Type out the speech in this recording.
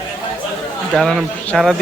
কারণ সারাদিন।